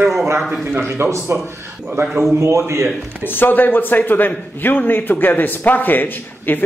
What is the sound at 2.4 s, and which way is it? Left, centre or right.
Speech, right.